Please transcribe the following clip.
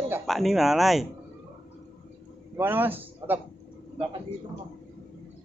Pak ini malai. Gimana, Mas? Mantap. Makan di itu, Mas.